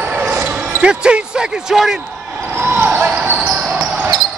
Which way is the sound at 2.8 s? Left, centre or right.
Right.